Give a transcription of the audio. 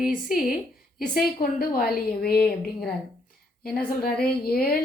வீசி இசை கொண்டு வாழியவே அப்படிங்கிறாரு. என்ன சொல்கிறாரு? 7.